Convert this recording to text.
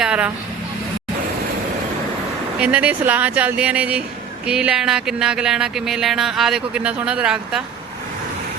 آ۔ ایہناں دیاں صلاحاں چلدیاں نیں جی، کی لینا، کنا کو لینا، کیویں لینا۔ آ دیکھو کنا سوہنا درخت آ۔